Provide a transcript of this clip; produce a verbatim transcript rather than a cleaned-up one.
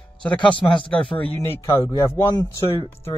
So the customer has to go through a unique code. We have one, two, three.